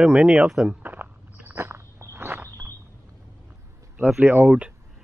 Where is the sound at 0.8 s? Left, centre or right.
Right.